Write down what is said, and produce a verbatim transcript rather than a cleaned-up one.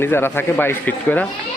যারা থাকে বাইশ ফিট করে।